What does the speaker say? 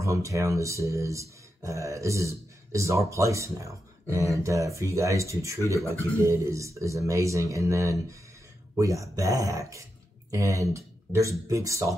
Hometown. This is our place now. And for you guys to treat it like you did is amazing. And then we got back, and there's a big soft.